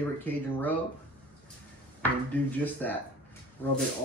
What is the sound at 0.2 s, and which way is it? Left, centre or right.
Speech, centre.